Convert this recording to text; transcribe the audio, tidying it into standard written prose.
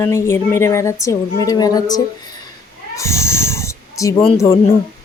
নেই, এর মেরে বেড়াচ্ছে, ওর মেরে বেড়াচ্ছে। জীবন ধন্য।